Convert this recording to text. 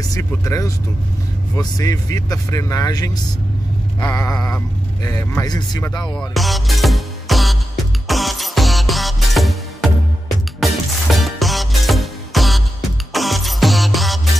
Antecipa o trânsito, você evita frenagens mais em cima da hora.